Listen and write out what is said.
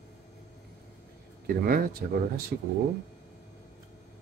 기름을 제거를 하시고.